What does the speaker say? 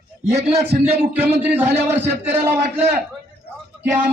एकनाथ शिंदे मुख्यमंत्री झाल्यावर शेतकऱ्याला वाटलं की.